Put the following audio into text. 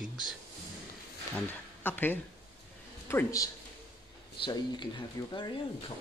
And up here, prints. So you can have your very own copy.